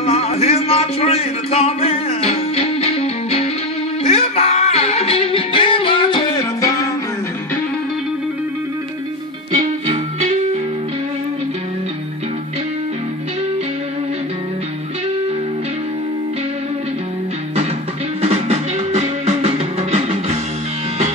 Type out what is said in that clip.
I hear my train a coming. Hear my train a coming.